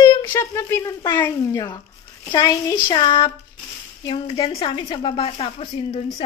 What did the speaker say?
Yung shop na pinuntahan nyo. Chinese shop. Yung dyan sa amin sa baba, tapos yung dun sa